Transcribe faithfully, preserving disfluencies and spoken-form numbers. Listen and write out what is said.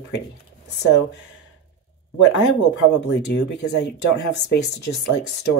Pretty. So what I will probably do, because I don't have space to just like store